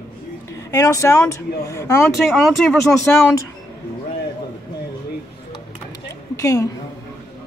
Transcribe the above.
Ain't no sound. I don't think there's no sound. Okay.